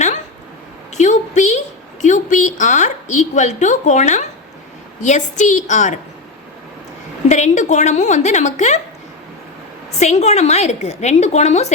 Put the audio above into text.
QP QPR equal to கோணம் STR. இந்த ரெண்டு கோணமும் வந்து நமக்கு செங்கோணமாக இருக்குது. ரெண்டு கோணமும்.